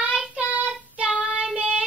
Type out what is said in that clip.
Like a diamond.